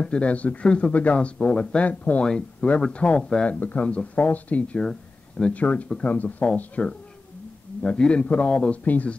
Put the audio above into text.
As the truth of the gospel, at that point, whoever taught that becomes a false teacher, and the church becomes a false church. Now, if you didn't put all those pieces